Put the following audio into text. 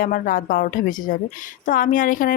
আমার রাত 12টা বেজে যাবে। তো আমি আর এখানে।